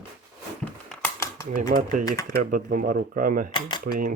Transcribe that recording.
Виймати їх треба двома руками по.